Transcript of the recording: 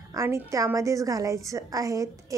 आणि त्यामध्येच घालायचं आहेत.